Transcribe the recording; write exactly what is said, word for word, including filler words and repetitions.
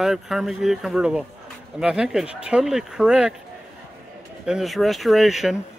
Karmann Ghia convertible. And I think it's totally correct in this restoration.